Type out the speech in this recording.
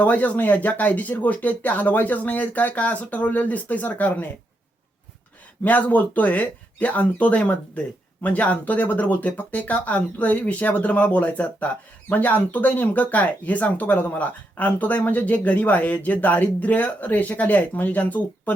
हलवायच्याच नाही आहेत. ज्या कायदेशीर गोष्टी आहेत त्या हलवायच्याच नाही आहेत. काय काय असं ठरवलेलं दिसतंय सरकारने. मी आज बोलतोय ते अंत्योदयमध्ये, म्हणजे अंत्योदयबद्दल बोलतोय. फक्त एका अंत्योदय विषयाबद्दल मला बोलायचं आहे आत्ता. म्हणजे अंत्योदय नेमकं काय हे सांगतो पहिला तुम्हाला. अंत्योदय म्हणजे जे गरीब आहेत, जे दारिद्र्य रेषेखाली आहेत, म्हणजे ज्यांचं उत्पन्न.